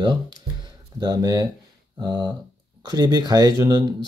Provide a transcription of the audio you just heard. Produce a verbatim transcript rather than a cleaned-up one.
그 다음에 어, creep이 가해주는.